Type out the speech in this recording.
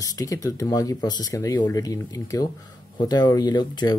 ठीक है, तो दिमागी प्रोसेस के अंदर ये ऑलरेडी इनके होता है और ये लोग जो है।